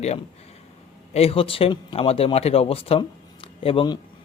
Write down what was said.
এই হচ্ছে আমাদের মাঠের অবস্থা এবং।